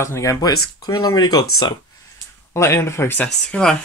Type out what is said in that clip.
Again, but it's coming along really good, so I'll let you know the process. Goodbye.